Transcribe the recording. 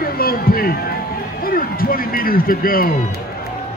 Lone Peak, 120 meters to go.